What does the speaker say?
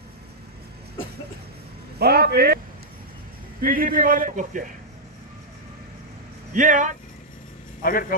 बाप एक पीडीपी वाले को क्या है ये आज अगर।